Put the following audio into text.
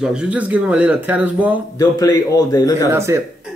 Dogs. You just give them a little tennis ball. They'll play all day. Look at that's it.